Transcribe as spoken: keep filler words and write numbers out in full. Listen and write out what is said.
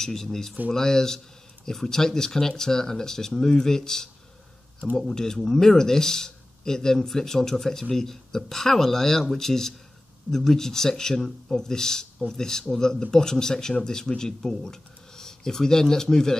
Using these four layers. If we take this connector and let's just move it, and what we'll do is we'll mirror this, it then flips onto effectively the power layer, which is the rigid section of this, of this, or the, the bottom section of this rigid board. If we then, let's move it.